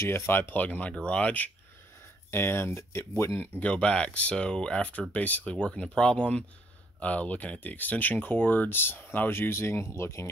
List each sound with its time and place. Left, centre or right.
0.0 s speech: left
2.3 s speech: left
3.3 s speech: left
5.1 s speech: left